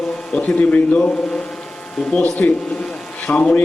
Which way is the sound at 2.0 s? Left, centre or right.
Left.